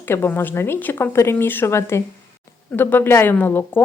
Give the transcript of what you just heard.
Або можна вінчиком перемішувати. Добавляю молоко.